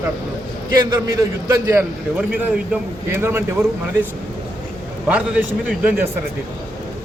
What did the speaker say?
కేంద్రం మీద యుద్ధం చేయాలంటే ఎవరి మీద యుద్ధం? కేంద్రం అంటే ఎవరు? మన దేశం, భారతదేశం మీద యుద్ధం చేస్తారంటే.